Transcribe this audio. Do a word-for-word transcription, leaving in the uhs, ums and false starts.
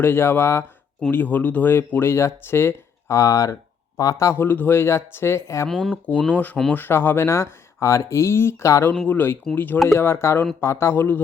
যাওয়া, কুঁড়ি হলুদ হয়ে পড়ে যাচ্ছে আর পাতা হলুদ হয়ে যাচ্ছে, এমন কোনো সমস্যা হবে না। আর এই কারণগুলোই, কুঁড়ি ঝরে যাওয়ার কারণ, পাতা হলুদ।